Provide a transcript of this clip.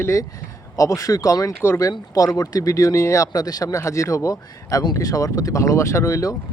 অবশ্যই কমেন্ট করবেন, পরবর্তী ভিডিও নিয়ে আপনাদের সামনে হাজির হব। এবং কি সবার প্রতি ভালোবাসা রইল।